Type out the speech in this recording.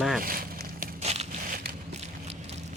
มาก